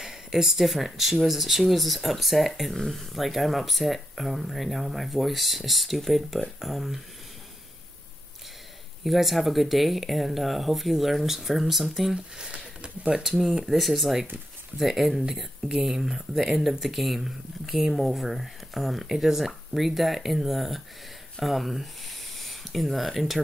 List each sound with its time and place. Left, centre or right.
0.0 s speech: centre
9.0 s speech: centre
12.4 s speech: right
13.7 s speech: centre